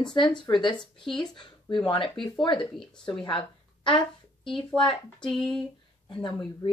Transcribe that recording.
Instance, for this piece, we want it before the beat. So we have F, E flat, D, and then we